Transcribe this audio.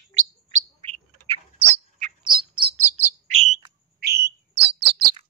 (no speech)